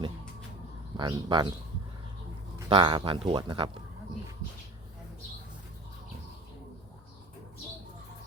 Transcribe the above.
นี่ บ้าน ตาบ้านทวดนะครับ